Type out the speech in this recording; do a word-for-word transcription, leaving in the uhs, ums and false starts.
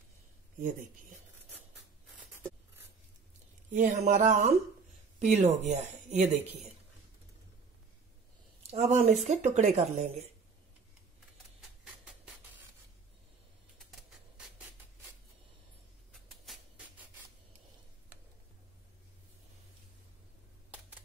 ये देखिए, ये हमारा आम पील हो गया है। ये देखिए, अब हम इसके टुकड़े कर लेंगे।